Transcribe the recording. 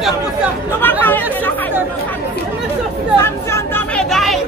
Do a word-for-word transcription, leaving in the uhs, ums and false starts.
Nou pa ka rete lakay nou samdi. Samdi anndan meday.